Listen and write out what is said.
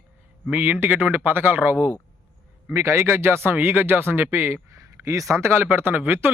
మీ ఇంటికి ఎటువంటి పథకాలు రావు, మీకు అయి గజ్జేస్తాం ఈ గజ్జేస్తాం చెప్పి ఈ సంతకాలు పెడుతున్న వ్యక్తులు.